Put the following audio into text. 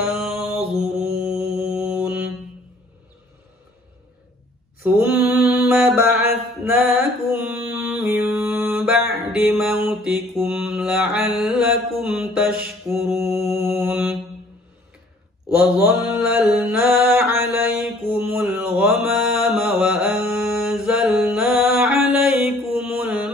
تنظرون. ثم بعثناكم من بعد موتكم لعلكم تشكرون. وظللنا عليكم الغمام وأنزلنا عليكم.